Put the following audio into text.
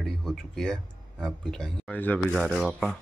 Ready हो चुकी है, आप पिलाएंगे। गाइस अभी जा रहे पापा।